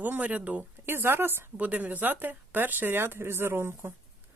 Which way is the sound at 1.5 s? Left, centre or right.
Right.